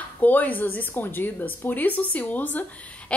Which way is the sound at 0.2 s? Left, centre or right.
Left.